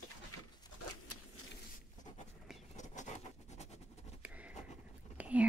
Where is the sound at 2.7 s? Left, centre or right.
Left.